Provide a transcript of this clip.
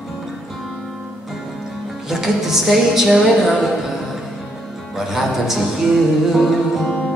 Look at the state you're in, honey pie. What happened to you?